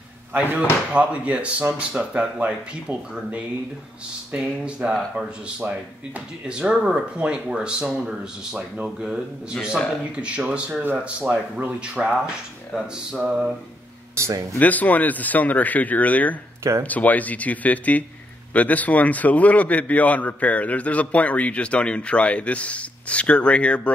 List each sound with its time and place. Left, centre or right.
0.3 s speech: right
6.1 s speech: centre
14.1 s speech: right
14.6 s a man's voice: centre